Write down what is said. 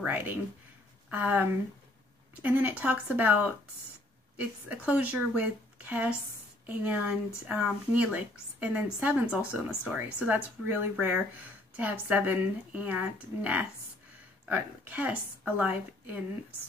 Writing. And then it talks about, it's a closure with Kess and Neelix, and then Seven's also in the story. So that's really rare to have Seven and Ness, Kess alive in